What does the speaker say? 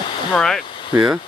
I'm alright. Yeah?